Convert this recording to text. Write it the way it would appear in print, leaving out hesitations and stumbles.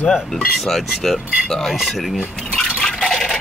That? The side step, the ice hitting it.